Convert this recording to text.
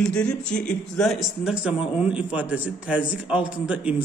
Bildirib ki, ibtidai istintaq zamanı onun ifadəsi təzyiq altında.